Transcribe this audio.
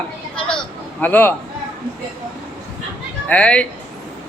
ভালো। ভালো। এই।